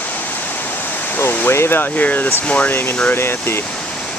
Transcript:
Little wave out here this morning in Rodanthe.